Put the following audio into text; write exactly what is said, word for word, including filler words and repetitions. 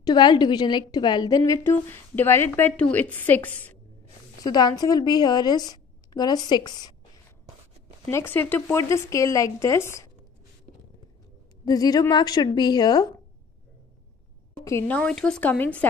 twelve division, like twelve. Then we have to divide it by two, it's six. So the answer will be here is gonna six. Next we have to put the scale like this. The zero mark should be here. Okay, now it was coming seven.